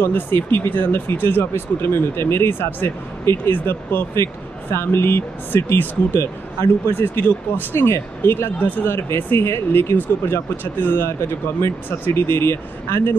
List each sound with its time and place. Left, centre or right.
0.0 s speech: left
3.4 s speech: left
4.6 s speech: left
6.9 s speech: left
8.5 s speech: left
8.8 s speech: left
10.0 s speech: left
11.2 s speech: left